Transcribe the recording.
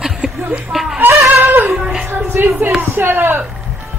She said, shut up.